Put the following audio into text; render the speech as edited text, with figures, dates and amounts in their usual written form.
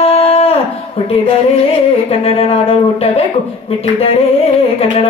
ಹುಟ್ಟಿದರೆ ಕನ್ನಡ ನಾಡಲು ಹುಟ್ಟಬೇಕು, ಮೆಟ್ಟಿದರೆ ಕನ್ನಡ.